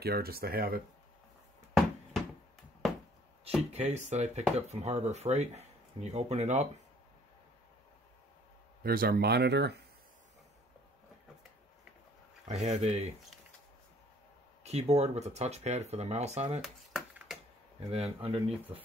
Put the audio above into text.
Backyard just to have it. Cheap case that I picked up from Harbor Freight. When you open it up, there's our monitor. I have a keyboard with a touchpad for the mouse on it. And then underneath the